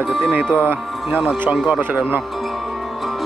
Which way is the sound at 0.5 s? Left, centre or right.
Right.